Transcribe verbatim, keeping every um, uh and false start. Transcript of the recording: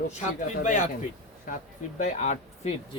সাত feet by আট fit. সাত ফিট বাই আট ফিট।